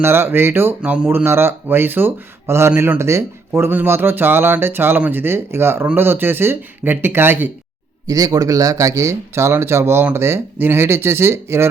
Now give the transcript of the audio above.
Wait 3.5, వయసు 16 నెలలు ఉంటుంది. కోడిపుంజు మాత్రం చాలా అంటే చాలా మంచిది. ఇక రెండోది వచ్చేసి గట్టి కాకి. ఇదే కోడిపిల్ల కాకి, చాలా అంటే చాలా బాగుంటుంది. దీని హైట్ వచ్చేసి 22.